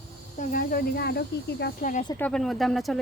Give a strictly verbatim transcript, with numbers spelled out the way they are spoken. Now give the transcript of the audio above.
তো গাছ ওইদিকে আরও কি কি গাছ লাগাইছে টবের মধ্যে, আমরা চলে।